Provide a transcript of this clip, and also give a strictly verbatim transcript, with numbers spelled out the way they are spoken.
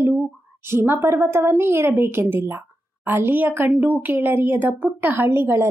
ಹಿಮಪರ್ವತವನ್ನೇ ಏರಬೇಕೆಂದಿಲ್ಲ. ಅಲ್ಲಿಯ ಕಂಡೂ ಕೇಳರಿಯದ ಪುಟ್ಟ ಹಳ್ಳಿಗಳಲ್ಲಿ.